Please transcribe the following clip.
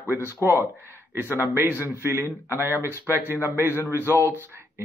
With the squad. It's an amazing feeling, and I am expecting amazing results.